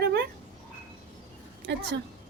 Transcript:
আবার। আচ্ছা।